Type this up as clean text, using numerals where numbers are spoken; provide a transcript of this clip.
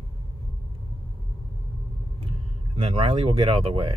And then Riley will get out of the way.